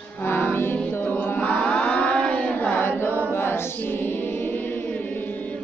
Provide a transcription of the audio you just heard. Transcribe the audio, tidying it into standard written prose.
আমি তোমায় ভালোবাসি।